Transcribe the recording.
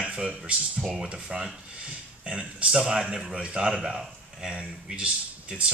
Foot versus pull with the front, and stuff I had never really thought about. And we just did so